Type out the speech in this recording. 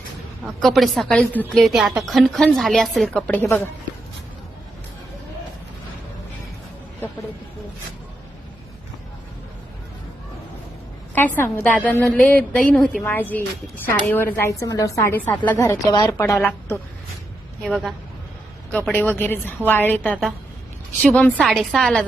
कपडे सकाळीच धुतले होते, आता खनखन झाले असेल कपडे. हे बघा, कपडे धुतले. काय सांगू दादांना, लय दैन होती माझी. शाळेवर जायचं म्हणल्यावर 7:30ला घराच्या बाहेर पडावं लागतो. हे बघा, कपडे वगैरे वाळलेत आता. शुभम 6:30ला.